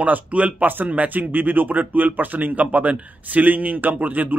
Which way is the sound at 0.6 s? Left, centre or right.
Right.